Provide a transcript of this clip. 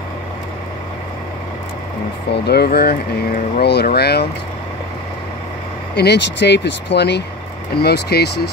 I'm gonna fold over and you're gonna roll it around. An inch of tape is plenty in most cases.